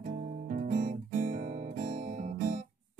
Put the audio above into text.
(no speech)